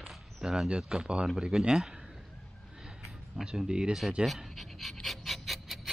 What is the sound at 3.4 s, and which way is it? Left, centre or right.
Speech, centre.